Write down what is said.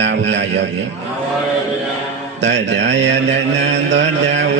ဘူးလား ယောဂီ။ သဒ္ဒါယတနံ သောတဝ